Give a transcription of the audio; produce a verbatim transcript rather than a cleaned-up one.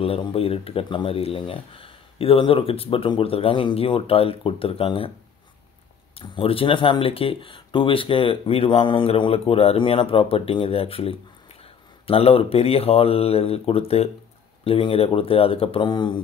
ரொம்ப இருட்டு கட்டின மாதிரி இல்லைங்க. இது வந்து ஒரு கிட்ஸ் பெட்ரூம் கொடுத்துருக்காங்க. இங்கேயும் ஒரு டாய்லெட் கொடுத்துருக்காங்க. ஒரு சின்ன ஃபேமிலிக்கு டூ பிஹெச்கே வீடு வாங்கணுங்கிறவங்களுக்கு ஒரு அருமையான ப்ராப்பர்ட்டிங்க இது. ஆக்சுவலி நல்ல ஒரு பெரிய ஹால் கொடுத்து, லிவிங் ஏரியா கொடுத்து, அதுக்கப்புறம்.